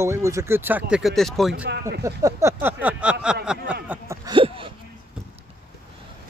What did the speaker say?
It was a good tactic at this point.